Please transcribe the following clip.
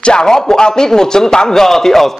Trả góp của Altis 1.8G thì ở